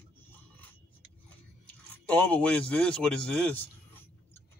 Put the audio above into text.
Oh, but what is this? What is this?